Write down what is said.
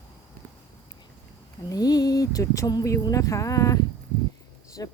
อันนี้จุดชมวิวนะคะ จะ